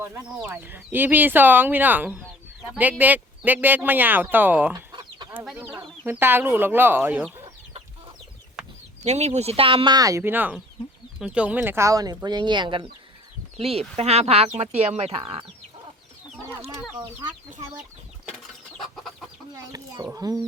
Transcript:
มันห่วย EP 2 พี่น้อง เด็กๆ เด็กๆ มาย่าวต่อ มันตากลูกหล่อๆ อยู่ ยังมีผู้สิตามมาอยู่พี่น้อง มันจงแม่นเขาอันนี้ เพราะยังแย่งกัน รีบไปหาผักมาเตรียมไว้ถ่า มาก่อน ผักไปใช้เบิด โอ้โห